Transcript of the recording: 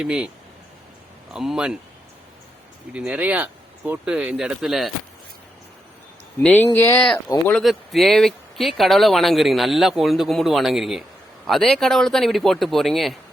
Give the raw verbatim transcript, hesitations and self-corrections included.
லட்சுமி அம்மன் இப்படி நிறைய போட்டு இந்த இடத்துல நீங்க உங்களுக்கு தேவைக்கு கடவுளை வணங்குறீங்க, நல்லா கொழுந்து கும்பிடு வணங்குறீங்க. அதே கடவுளை தான் இப்படி போட்டு போறீங்க.